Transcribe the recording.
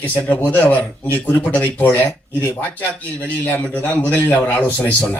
சென்ற போது அவர் இங்கே குறிப்பிட்டதைப் போல இதை வாச்சாத்தியில் வெளியிடலாம் என்றுதான் முதலில் அவர் ஆலோசனை சொன்னார்.